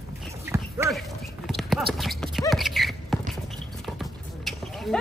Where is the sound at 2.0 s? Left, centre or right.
Centre.